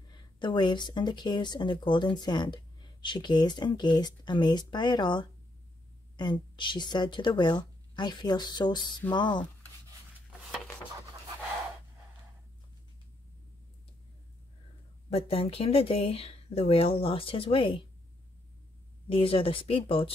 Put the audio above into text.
the waves and the caves and the golden sand. She gazed and gazed, amazed by it all, and she said to the whale, "I feel so small." But then came the day the whale lost his way. These are the speedboats.